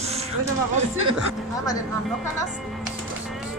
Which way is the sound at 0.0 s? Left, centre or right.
Centre.